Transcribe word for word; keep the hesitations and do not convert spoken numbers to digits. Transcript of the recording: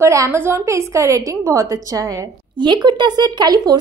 पर अमेज़न पे इसका रेटिंग बहुत अच्छा है। ये कुर्ता सेट खाली फोर।